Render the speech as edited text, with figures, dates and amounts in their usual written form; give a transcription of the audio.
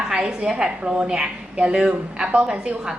ใครที่ซื้อ iPad Pro เนี่ย อย่าลืม Apple Pencil ค่ะ